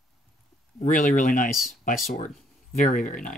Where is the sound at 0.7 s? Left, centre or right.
Left.